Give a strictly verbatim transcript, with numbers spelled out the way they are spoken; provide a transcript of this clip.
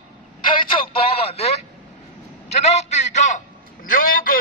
ထိန်းချုပ်သွားပါလေ။ကျွန်ုပ်တီကမျိုးကို။